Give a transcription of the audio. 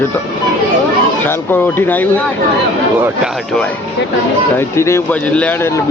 તો સાલકો ઉઠીને આવ્યું ટાટ હોય ત્યાંથી નહીં પછી લેણ એટલે.